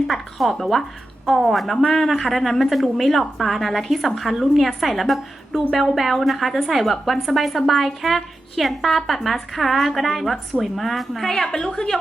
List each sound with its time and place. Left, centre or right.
0.1 s a woman's voice: centre
11.3 s a woman's voice: centre